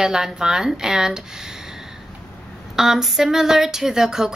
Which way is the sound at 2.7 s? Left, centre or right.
Centre.